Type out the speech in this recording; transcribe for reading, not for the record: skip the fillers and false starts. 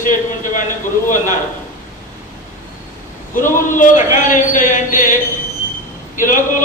చేసేటువంటి వాడిని గురువు అన్నారు. గురువుల్లో రకాలు ఏమిటాయంటే ఈ లోకంలో.